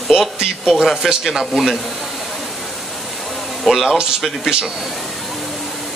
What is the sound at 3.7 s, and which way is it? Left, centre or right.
Speech, centre.